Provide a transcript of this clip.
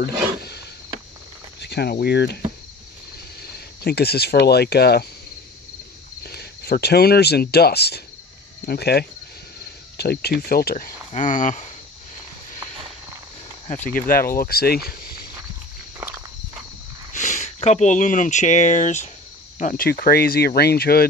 It's kind of weird. I think this is for like for toners and dust. Okay. Type 2 filter. I don't know. Have to give that a look-see. Couple aluminum chairs. Nothing too crazy. A range hood.